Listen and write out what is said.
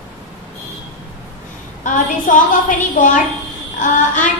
The song of any god, and.